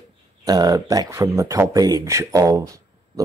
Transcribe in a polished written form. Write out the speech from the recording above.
back from the top edge of the